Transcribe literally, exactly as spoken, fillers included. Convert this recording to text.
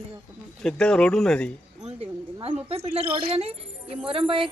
పెద్దగా రోడ్డు ఉన్నది. ఉంది ఉంది మాది ముప్పై ఫీట్ల రోడ్డు, కానీ ఈ మొరంబాయ.